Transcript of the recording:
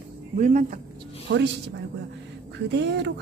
물만 딱 버리시지 말고요. 그대로.